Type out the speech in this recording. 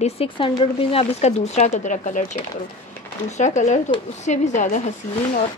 600 rupees में। अब इसका दूसरा कलर चेक करो, दूसरा कलर तो उससे भी ज़्यादा हसीन और।